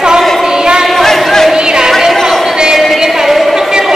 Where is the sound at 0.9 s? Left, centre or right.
Centre.